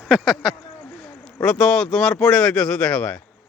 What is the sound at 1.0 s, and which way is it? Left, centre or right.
Speech, centre.